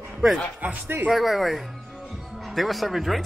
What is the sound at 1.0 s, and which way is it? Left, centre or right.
A man's voice, centre.